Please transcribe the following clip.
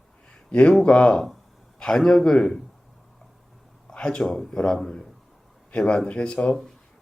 예후가 반역을 하죠. 요람을 배반을 해서.